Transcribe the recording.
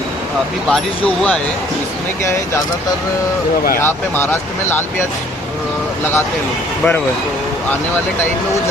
अभी बारिश जो हुआ है, इसमें क्या है, ज़्यादातर यहाँ पे महाराष्ट्र में लाल प्याज लगाते हैं लोग। तो आने वाले टाइम में वो।